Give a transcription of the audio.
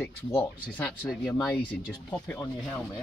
watts. It's absolutely amazing. Just pop it on your helmet.